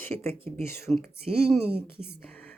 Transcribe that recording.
Такі більш функційні якісь.